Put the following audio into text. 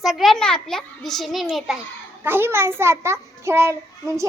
सगळ्यांना आपल्या दिशेने नेत आहे. काही माणसं आता खेळायला म्हणजे.